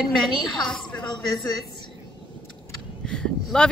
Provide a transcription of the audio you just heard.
Many hospital visits. Love.